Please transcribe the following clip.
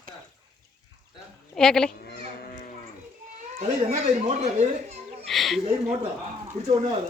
ஏக்கலே. தலை, இது என்ன கயிறு? மோட்டரா கயிறு? இது கயிறு மோட்டரா? பிடிச்ச ஒண்ணே.